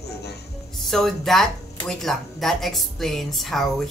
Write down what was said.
So that, wait lang, that explains how